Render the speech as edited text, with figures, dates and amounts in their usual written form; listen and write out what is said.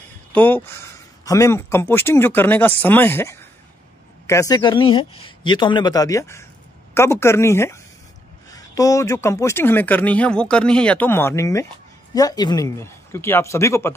तो हमें कंपोस्टिंग जो करने का समय है, कैसे करनी है ये तो हमने बता दिया, कब करनी है। तो जो कंपोस्टिंग हमें करनी है वो करनी है या तो मॉर्निंग में या इवनिंग में, क्योंकि आप सभी को पता।